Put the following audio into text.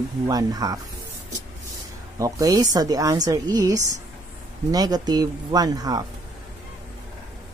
1/2. Okay, so the answer is negative 1/2.